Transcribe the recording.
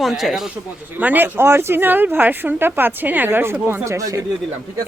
1150। মানে অরিজিনাল ভার্সনটা পাচ্ছেন 1150-এ। দিয়ে দিলাম, ঠিক আছে।